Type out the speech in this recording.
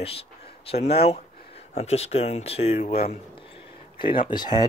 So now I'm just going to clean up this head.